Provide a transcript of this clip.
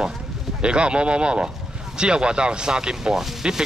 下跤有某某某无？只要偌重3斤半，你。